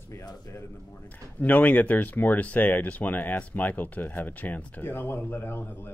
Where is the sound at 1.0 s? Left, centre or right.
Left.